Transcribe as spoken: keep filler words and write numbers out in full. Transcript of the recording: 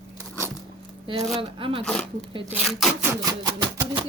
আবার আমাদের ফুড খাইতে অনেক পছন্দ করে জন্য।